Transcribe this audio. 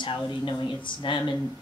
Mentality, knowing it's them and